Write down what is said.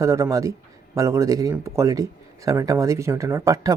সাদা ওটা মাদি, ভালো করে দেখে নিন কোয়ালিটি। সামনেরটা মাদি, পিছনেরটা নর, পাঠা।